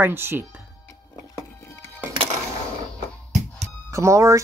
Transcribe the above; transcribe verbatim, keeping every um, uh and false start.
Friendship. Comoros.